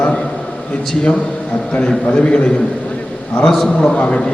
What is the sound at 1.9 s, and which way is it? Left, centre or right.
Speech, left.